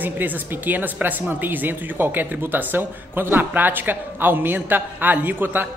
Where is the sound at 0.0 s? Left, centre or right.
Right.